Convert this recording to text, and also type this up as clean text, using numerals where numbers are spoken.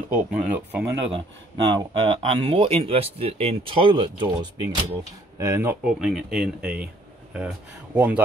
Open it up from another. Now, I'm more interested in toilet doors being able, not opening it in a one